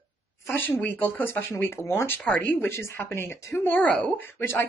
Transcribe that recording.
Fashion Week, Gold Coast Fashion Week launch party, which is happening tomorrow, which I